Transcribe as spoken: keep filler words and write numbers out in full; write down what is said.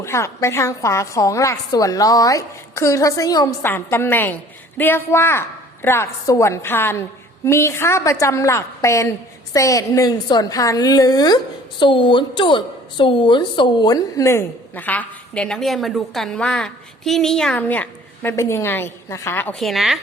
ไปทางขวาของหลักส่วนร้อย คือทศนิยม สาม ตำแหน่ง เรียกว่าหลักส่วนพัน มีค่าประจำหลักเป็นเศษหนึ่งส่วนพันหรือ ศูนย์จุดศูนย์ศูนย์หนึ่ง นะคะ เดี๋ยวนักเรียนมาดูกันว่าที่นิยามเนี่ยมันเป็นยังไงนะคะ โอเคนะ